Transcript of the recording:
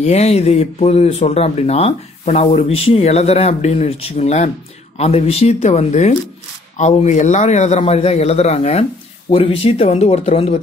ஏன் இது இப்போது சொல்கிறேன் அப்படின்னா, இப்போ நான் ஒரு விஷயம் எழுதுறேன் அப்படின்னு வச்சுக்கோங்களேன், அந்த விஷயத்தை வந்து அவங்க எல்லாரும் எழுதுற மாதிரி தான் எழுதுறாங்க. ஒரு விஷயத்தை வந்து ஒருத்தர் வந்து.